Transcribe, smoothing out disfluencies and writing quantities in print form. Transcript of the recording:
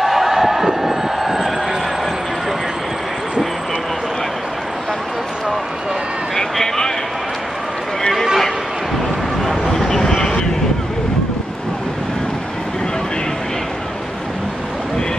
Там.